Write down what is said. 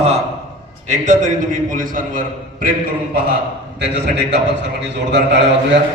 पहा, एकदा तरी तुम्ही पोलिसांवर प्रेम करून पहा. त्यांच्यासाठी एकदा आपण सर्वांनी जोरदार टाळ्या वाजूया.